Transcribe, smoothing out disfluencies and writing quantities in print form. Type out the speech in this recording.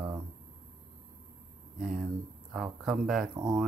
And I'll come back on.